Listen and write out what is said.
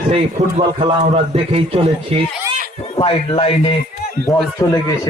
সেই ফুটবল খেলা আমরা দেখেই চলেছি। সাইড লাইনে বল চলে গেছে।